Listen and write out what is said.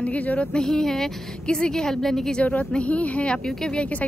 की ज़रूरत नहीं है, किसी की हेल्प लेने की ज़रूरत नहीं है। आप UKVI के साइट।